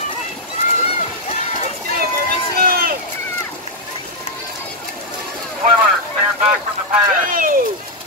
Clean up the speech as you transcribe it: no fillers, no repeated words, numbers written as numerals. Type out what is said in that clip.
Let's go, Marissa! Swimmers, stand back from the pad. Go!